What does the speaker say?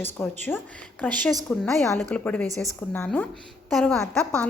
చేసుకోవచ్చు. క్రష్ చేసుకున్న యాలకుల పొడి వేసేసుకున్నాను. తర్వాత పాల.